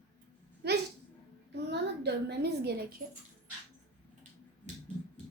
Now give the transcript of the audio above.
Ve bunları dövmemiz gerekiyor.